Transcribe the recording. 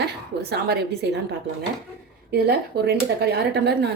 ஒரு சாம்பார் எப்படி செய்யலாம்னு பார்க்கலாங்க. இதில் ஒரு 2 தக்காளி, அரை டம்ளர் நான்.